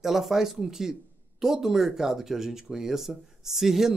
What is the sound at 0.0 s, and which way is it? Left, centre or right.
Speech, centre.